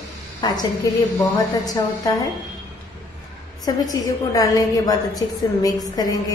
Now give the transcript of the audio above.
पाचन के लिए बहुत अच्छा होता है। सभी चीज़ों को डालने के बाद अच्छे से मिक्स करेंगे।